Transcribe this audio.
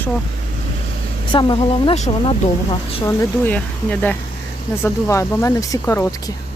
Що саме головне, що вона довга, що не дує ніде, не задуває, бо в мене всі короткі.